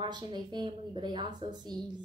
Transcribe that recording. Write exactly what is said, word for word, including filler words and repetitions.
Watching their family, but they also see.